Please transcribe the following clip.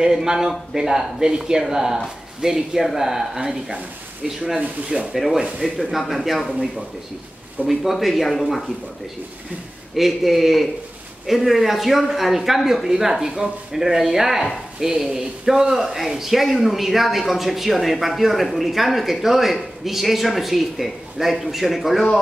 En manos de la izquierda americana. Es una discusión, pero bueno, esto está planteado como hipótesis. Como hipótesis y algo más que hipótesis. En relación al cambio climático, en realidad, si hay una unidad de concepción en el Partido Republicano es que todo dice eso no existe, la destrucción ecológica.